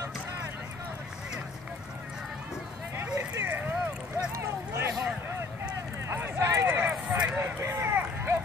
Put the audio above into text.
Play hard.